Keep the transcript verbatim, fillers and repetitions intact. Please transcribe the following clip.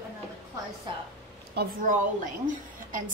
Another close-up of rolling and